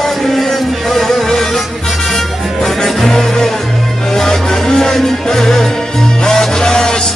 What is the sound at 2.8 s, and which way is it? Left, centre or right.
Music, centre.